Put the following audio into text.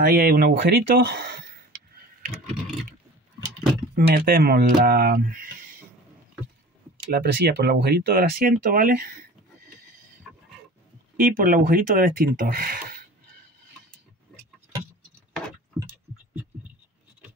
Ahí hay un agujerito. Metemos la presilla por el agujerito del asiento, ¿vale? Y por el agujerito del extintor.